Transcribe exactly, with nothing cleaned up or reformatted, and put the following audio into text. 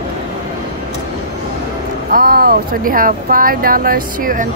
Oh, so they have five dollars here and.